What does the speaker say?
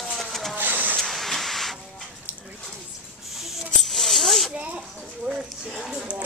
How's that working?